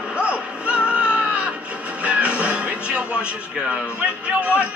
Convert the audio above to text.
Oh! Ah! Windshield washers go. Windshield washers.